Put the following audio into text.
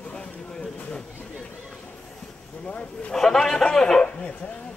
Шановні друзі!